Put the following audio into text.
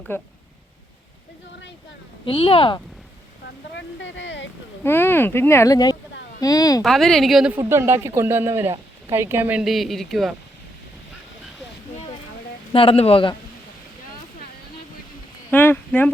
ഇല്ല. പിന്നെ അല്ല, ഞാൻ അവരെനിക്ക് വന്ന് ഫുഡ് ഉണ്ടാക്കി കൊണ്ടുവന്നവരാ, കഴിക്കാൻ വേണ്ടി ഇരിക്കുക. നടന്നു പോകാം. ആ, ഞാൻ.